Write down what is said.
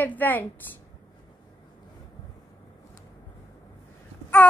Event.